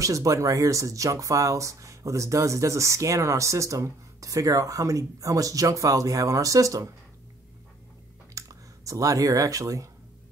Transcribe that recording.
Push this button right here that says junk files. What this does, it does a scan on our system to figure out how much junk files we have on our system. It's a lot here, actually.